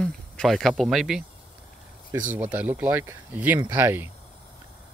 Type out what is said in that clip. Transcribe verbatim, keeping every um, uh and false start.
Try a couple maybe. This is what they look like. Yim Pei.